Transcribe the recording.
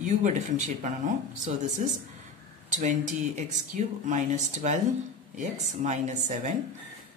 யூவை differentiate பண்ணணும். So this is 20x cube minus 12x minus 7.